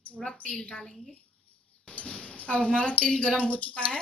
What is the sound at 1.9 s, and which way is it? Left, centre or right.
A woman's voice, left.